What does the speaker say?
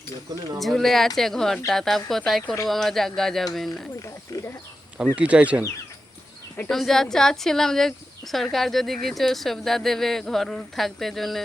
ঝুলে আছে ঘরটা, তা কোথায় করবো, আমার জায়গা যাবে না। আপনি কি চাইছেন? আমি যা চাচ্ছিলাম যে সরকার যদি কিছু সুবিধা দেবে ঘর থাকতে জন্য।